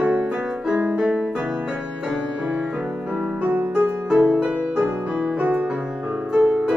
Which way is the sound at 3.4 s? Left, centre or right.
Right.